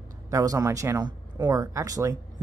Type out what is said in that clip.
That was on my channel. Or actually,